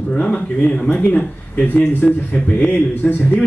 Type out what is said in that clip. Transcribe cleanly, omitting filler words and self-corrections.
Programas que vienen en la máquina, que tienen licencias GPL, licencias libres.